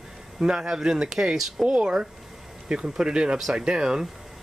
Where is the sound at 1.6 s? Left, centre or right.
Centre.